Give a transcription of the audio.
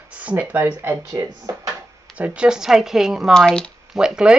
snip those edges. So just taking my wet glue.